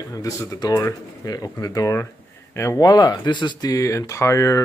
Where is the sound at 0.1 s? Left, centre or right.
Left.